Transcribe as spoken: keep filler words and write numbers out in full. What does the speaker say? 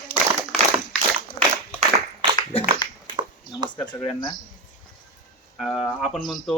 नमस्कार सगळ्यांना. अ, आपण म्हणतो.